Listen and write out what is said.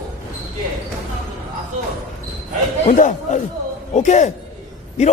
온다. 오케이.